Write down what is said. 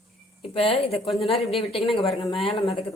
இப்போ இதை கொஞ்ச நேரம் இப்படியே விட்டிங்கன்னா இங்கே பாருங்கள், மேலே மிதக்குது.